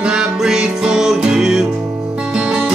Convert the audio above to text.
I breathe for you.